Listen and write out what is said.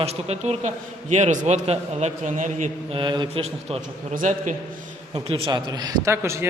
Штукатурка, є розводка електроенергії електричних точок, розетки, включатори. Також є.